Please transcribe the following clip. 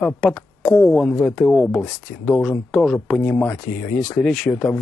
подкован в этой области, должен тоже понимать ее. Если речь идет о